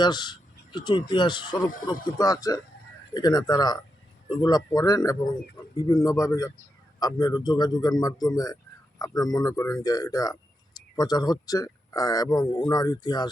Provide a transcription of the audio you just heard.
কিছু ইতিহাস সংরক্ষিত আছে, এখানে তারা ওগুলা পড়েন এবং বিভিন্নভাবে আপনার যোগাযোগের মাধ্যমে আপনার মনে করেন যে এটা প্রচার হচ্ছে এবং ওনার ইতিহাস।